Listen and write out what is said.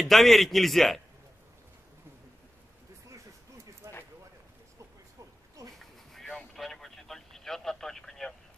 Доверить нельзя. Ты слышишь, духи с нами говорят. Что происходит? Кто это? Прием, кто-нибудь идет на точку немцев?